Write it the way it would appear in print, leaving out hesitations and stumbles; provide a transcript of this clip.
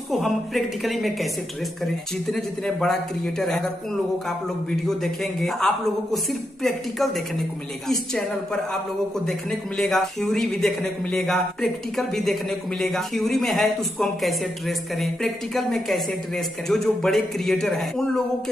को हम प्रैक्टिकली में कैसे ट्रेस करें। जितने जितने बड़ा क्रिएटर है, अगर उन लोगों का आप लोग वीडियो देखेंगे आप लोगों को सिर्फ प्रैक्टिकल देखने को मिलेगा। इस चैनल पर आप लोगों को देखने को मिलेगा, थ्योरी भी देखने को मिलेगा, प्रैक्टिकल भी देखने को मिलेगा। थ्योरी में है तो उसको हम कैसे ट्रेस करें, प्रैक्टिकल में कैसे ट्रेस करें। जो जो बड़े क्रिएटर हैं उन लोगों के।